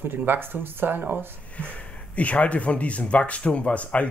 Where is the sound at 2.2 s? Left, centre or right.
Left.